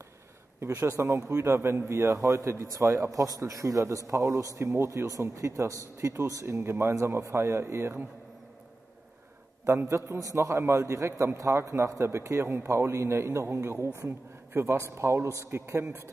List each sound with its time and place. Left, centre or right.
0.7 s a man's voice: right
3.1 s speech: right
4.6 s speech: right
6.4 s a man's voice: right
9.7 s a man's voice: right
10.4 s a man's voice: right